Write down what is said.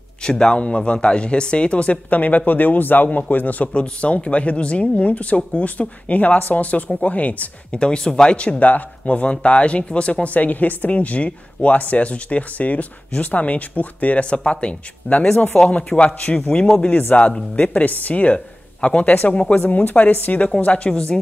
Te dá uma vantagem de receita, você também vai poder usar alguma coisa na sua produção que vai reduzir muito o seu custo em relação aos seus concorrentes. Então isso vai te dar uma vantagem que você consegue restringir o acesso de terceiros justamente por ter essa patente. Da mesma forma que o ativo imobilizado deprecia, acontece alguma coisa muito parecida com os ativos